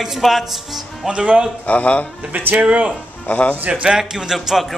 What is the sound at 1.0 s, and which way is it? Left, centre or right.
Speech, right.